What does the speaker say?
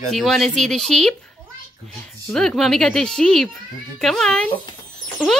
Do you want to see the sheep? Look, Mommy got the sheep. Come on.